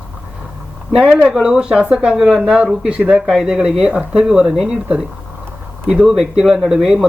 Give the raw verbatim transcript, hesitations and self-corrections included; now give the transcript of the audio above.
ನ್ಯಾಯಾಲಯಗಳು ಶಾಸಕಾಂಗಗಳನ್ನು ರೂಪಿಸಿದ ಕಾಯ್ದೆಗಳಿಗೆ ಅರ್ಥ ವಿವರಣೆ ನೀಡುತ್ತದೆ. ಇದು ವ್ಯಕ್ತಿಗಳ ನಡುವೆ.